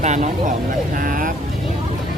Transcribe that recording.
ตาน้องหอมนะครับ